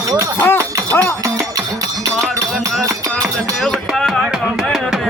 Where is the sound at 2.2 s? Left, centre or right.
Right.